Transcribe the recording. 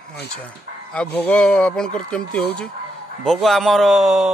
ଆଚ୍ଛା, ଆଉ ଭୋଗ ଆପଣଙ୍କର କେମିତି ହେଉଛି? ଭୋଗ ଆମର।